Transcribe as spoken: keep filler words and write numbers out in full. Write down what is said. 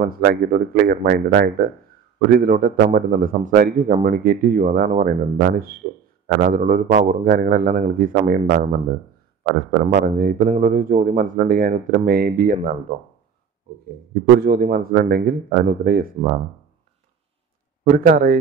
മനസ്സിലാക്കിയിട്ട് ഒരു clear minded ആയിട്ട് ഒരു ഇതിലോട്ട് എത്താൻ പറ്റുന്നുണ്ട്. സംസാരിക്കൂ, കമ്മ്യൂണിക്കേറ്റ് ചെയ്യൂ, അതാണ് പറയുന്നത്. എന്താണ് ഇഷ്യൂ? കാരണം അതിനുള്ളൊരു പവറും കാര്യങ്ങളെല്ലാം നിങ്ങൾക്ക് ഈ സമയം ഉണ്ടാകുന്നുണ്ട്. പരസ്പരം പറഞ്ഞ് ഇപ്പം നിങ്ങളൊരു ചോദ്യം മനസ്സിലുണ്ടെങ്കിൽ അതിന് ഉത്തരം മേ ബി എന്നാണ് കേട്ടോ. ഓക്കെ, ഇപ്പോൾ ഒരു ചോദ്യം മനസ്സിലുണ്ടെങ്കിൽ അതിന് ഉത്തരം യെസ് എന്നാണ്. ഒരു കറേജ്.